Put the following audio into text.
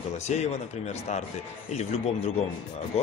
Голосеево, например, старты, или в любом другом городе.